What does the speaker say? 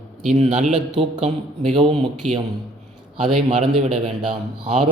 நல்ல தூக்கம் மிகவும் முக்கியம். அதை மறந்துவிட வேண்டாம்.